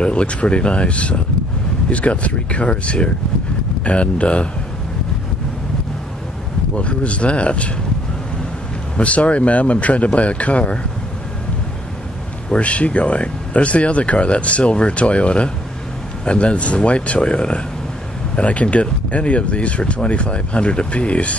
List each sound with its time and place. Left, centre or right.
0.0 s speech: left
6.7 s speech: left
8.9 s speech: left
12.4 s speech: left